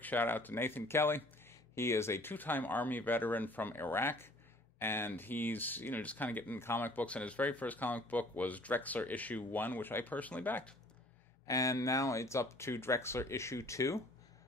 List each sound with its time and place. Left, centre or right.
0.0 s speech: left
2.3 s speech: left
11.4 s speech: left